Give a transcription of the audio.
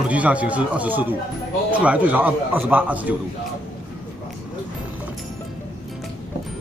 手机上显示24度，出来最少28、29度。